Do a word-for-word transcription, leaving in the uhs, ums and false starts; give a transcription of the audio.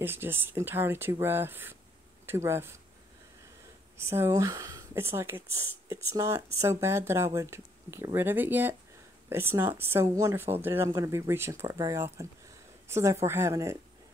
Is just entirely too rough, too rough. So it's like it's, it's not so bad that I would get rid of it yet, but it's not so wonderful that I'm gonna be reaching for it very often. So therefore having it.